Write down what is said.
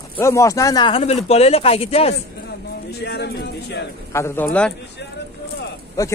Va mashinani narxini bilib olaylik, qayerga ketyapsiz? 5,5 ming, 5,5. Qadrdonlar.